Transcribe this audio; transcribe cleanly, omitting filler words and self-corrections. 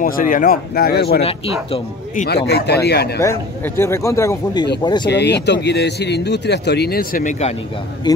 Sería? No, nada que ver, bueno. Es una Itom, marca italiana. ¿Ven? Estoy recontra confundido, por eso lo mío. Itom quiere decir Industrias Torinense Mecánica.